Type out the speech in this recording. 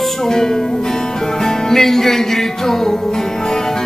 Ninguém gritou.